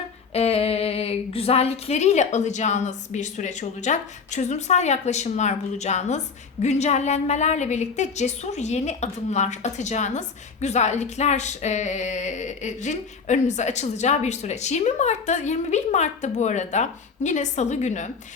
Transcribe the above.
Güzellikleriyle alacağınız bir süreç olacak. Çözümsel yaklaşımlar bulacağınız, güncellenmelerle birlikte cesur yeni adımlar atacağınız güzelliklerin önünüze açılacağı bir süreç. 20 Mart'ta, 21 Mart'ta bu arada yine Salı günü.